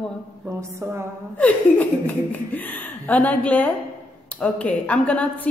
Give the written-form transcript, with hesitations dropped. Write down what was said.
Bonsoir. An anglè? Ok, I'm gonna.